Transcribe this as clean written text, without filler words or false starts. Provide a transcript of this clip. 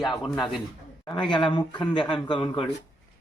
আগুন নাগেনি। আমি গেলাম মুখখান দেখাম কেমন করে।